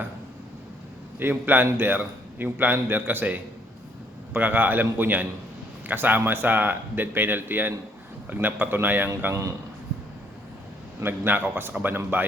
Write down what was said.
Yung plunder kasi, pagkakaalam ko niyan, kasama sa death penalty yan. Pag napatunayan kang nagnakaw ka sa kaban ng bayan.